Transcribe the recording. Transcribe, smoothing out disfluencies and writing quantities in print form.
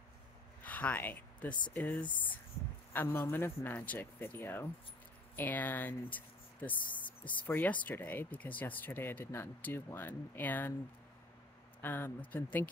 Hi, this is a moment of magic video, and this is for yesterday because yesterday I did not do one, and I've been thinking.